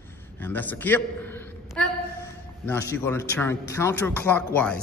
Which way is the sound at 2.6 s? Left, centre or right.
Centre.